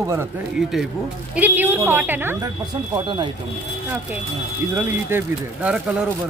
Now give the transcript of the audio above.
ಬರುತ್ತೆ ಈ ಟೈಪು. ಇದು pure cotton? 100% cotton item. ಇದರಲ್ಲಿ ಈ ಟೈಪ್ ಇದೆ, ಡಾರ್ಕ್ ಕಲರು.